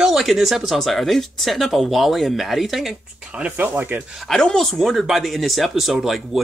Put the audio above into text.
Felt like in this episode, I was like, are they setting up a Wally and Maddie thing? It kind of felt like it. I'd almost wondered by the end of this episode, like,